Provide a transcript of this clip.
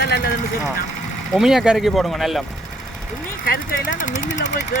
நல்லதுன்னு சொன்னா. உமியை கருக்கி போடுங்க நல்ல. உண்மை கருக்கையில் அந்த மில்லில் போய்.